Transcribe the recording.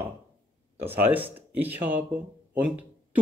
Das heißt, ich habe und du.